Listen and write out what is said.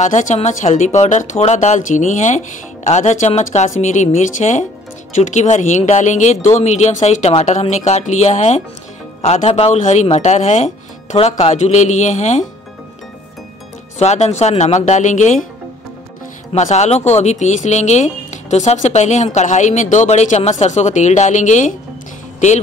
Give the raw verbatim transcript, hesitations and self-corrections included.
आधा चम्मच हल्दी पाउडर, थोड़ा दालचीनी है, आधा चम्मच काश्मीरी मिर्च है, चुटकी भर हींग डालेंगे। दो मीडियम साइज टमाटर हमने काट लिया है, आधा बाउल हरी मटर है, थोड़ा काजू ले लिए हैं, स्वाद अनुसार नमक डालेंगे। मसालों को अभी पीस लेंगे। तो सबसे पहले हम कढ़ाई में दो बड़े चम्मच सरसों का तेल डालेंगे। तेल।